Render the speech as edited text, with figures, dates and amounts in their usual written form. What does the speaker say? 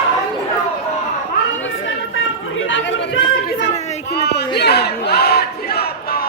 এইখানে তো।